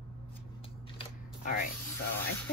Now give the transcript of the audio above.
All right, so I